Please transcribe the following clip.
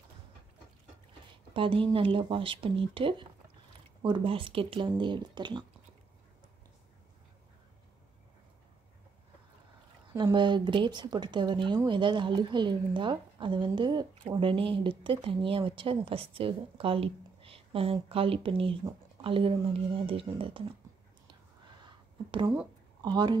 இப்போ அதையும் நல்லா வாஷ் பண்ணிவிட்டு ஒரு பேஸ்கெட்டில் வந்து எடுத்துடலாம். நம்ம கிரேப்ஸை பொறுத்த வரையும் ஏதாவது அழுகல் இருந்தால் அதை வந்து உடனே எடுத்து தனியாக வச்சு அதை ஃபஸ்ட்டு காலி பண்ணிடணும், அழுகிற மாதிரி ஏதாவது இருந்ததுன்னா. அப்புறம் ஆரஞ்சு.